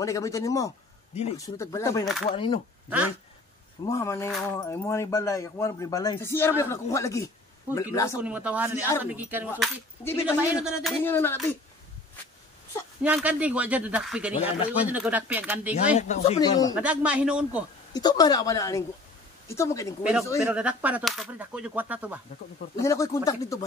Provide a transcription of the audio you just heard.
Mo gamiton nimo. Dili. Sulit balay. Tabay nakuha nino. Ha? Mo man ni oh, mo ni balay, ako ni balay. Sa CR ba ako nakuha lagi? Uy, kinuha ko ni mga tawahan ni asa ni gikan ni masusi. Hindi Sige na, bahin na to. Bahin na nabi. Yang kanding wa dyan dadakpi kani. Wa dyan nagadakpi ang kanding oy. Yayak na ko si Madagma hinuon ko. Ito man na aning ito man kaning Pero nadakpa na to, pre, dako yung kwarta to ba. Dako yung kwarta. Unya na ko'y kontak dito ba?